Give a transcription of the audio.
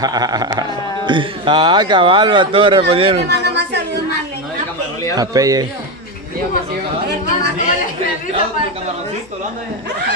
Ah, cabal, va, todos respondieron. Manda más saludos, Marlene. A Pelle. El camaroncito, lo anda.